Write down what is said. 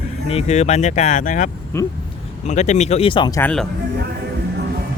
นี่คือบรรยากาศนะครับ มันก็จะมีเก้าอี้สองชั้นเหรอ?